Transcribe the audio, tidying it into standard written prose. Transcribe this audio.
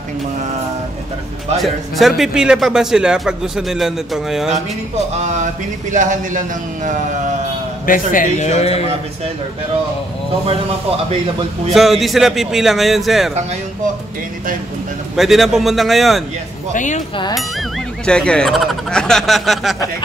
Ating mga interested buyers. Sir, pipila pa ba sila pag gusto nila nito ngayon? Meaning po, pinipilahan nila ng Bestseller. Reservation sa mga bestseller. Pero so far naman po, available po yan. So, di sila Anytime po. pipila ngayon, sir? Sa ngayon po, anytime, punta na po. Pwede na pumunta ngayon? Yes po. Kaya yung cash, kukunin ko. Check eh. Check.